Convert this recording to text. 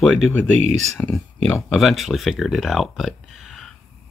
Do I do with these? And, you know, eventually figured it out, but.